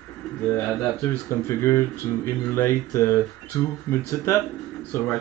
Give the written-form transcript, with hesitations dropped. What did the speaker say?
The adapter is configured to emulate two multitap. So right